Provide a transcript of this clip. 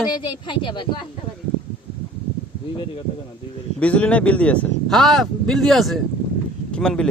বিজুলী নাই, বিল দি আছে? হ্যাঁ, বিল দিয়ে আছে। কিমান বিল?